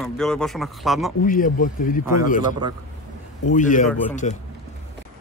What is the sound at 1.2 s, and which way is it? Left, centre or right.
Speech, centre.